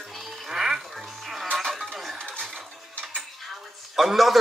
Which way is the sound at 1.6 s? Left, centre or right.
Centre.